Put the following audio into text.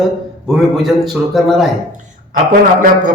भूमिपूजन सुरू करणार आहे. आपण आपल्या.